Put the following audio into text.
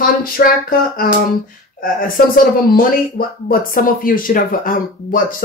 Contract, some sort of a money, what some of you should have, what